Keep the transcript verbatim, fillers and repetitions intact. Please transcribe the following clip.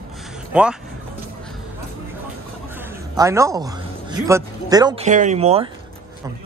What? I know, but they don't care anymore.